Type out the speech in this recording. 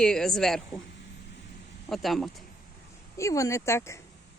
Зверху. Отам от. І вони так.